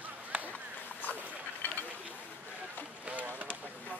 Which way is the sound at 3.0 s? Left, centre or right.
Right.